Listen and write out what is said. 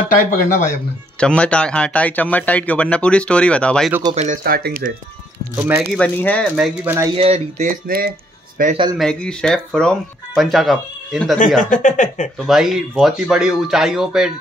Tight पकड़ना भाई अपने चम्मच। हाँ टाइट, चम्मच टाइट क्यों बनना, पूरी स्टोरी बताओ भाई, रुको पहले स्टार्टिंग से। तो मैगी बनी है, मैगी बनाई है रितेश ने, special Maggi chef from Pancha cup in Datia. तो भाई बहुत ही बड़ी ऊंचाइयों पे।